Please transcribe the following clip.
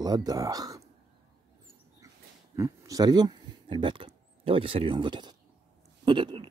Плодах. Сорвем, ребятка? Давайте сорвем вот этот. Вот этот.